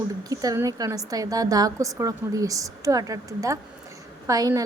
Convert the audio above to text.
ಹುಡುಗಿ ಥರನೇ ಕಾಣಿಸ್ತಾ ಇದ್ದ. ಅದು ಹಾಕಿಸ್ಕೊಳಕ್ಕೆ ನೋಡಿ ಎಷ್ಟು ಆಟಾಡ್ತಿದ್ದ. ಫೈನಲ್.